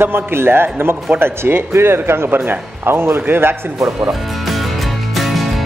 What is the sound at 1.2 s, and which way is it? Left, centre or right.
Speech, right.